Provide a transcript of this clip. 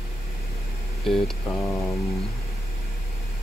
It